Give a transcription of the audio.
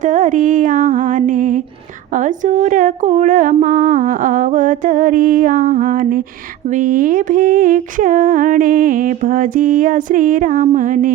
અવતરિયાને, અસુર કુળમાં અવતરિયાને, વિભીષણે ભજિયા શ્રી રામને.